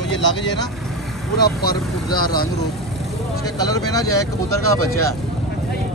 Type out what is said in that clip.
ये लग जाए ना पूरा पर पूरा रंग रूप इसके कलर में ना जाए, कबूतर का बच्चा है।